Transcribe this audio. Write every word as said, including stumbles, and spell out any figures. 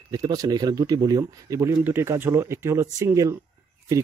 দেখতে পাচ্ছেন এখানে দুটি ভলিউম। এই ভলিউম দুটির কাজ হলো, একটি হলো সিঙ্গেল।